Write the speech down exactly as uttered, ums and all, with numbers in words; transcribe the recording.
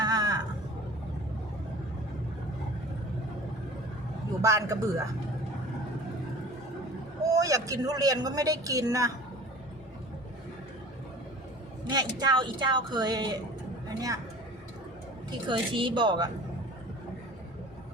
อยู่บ้านก็เบื่อ โอ้ยอยากกินทุเรียนก็ไม่ได้กินนะ เนี่ยอีเจ้าอีเจ้าเคยอันเนี้ย ที่เคยชี้บอกอะ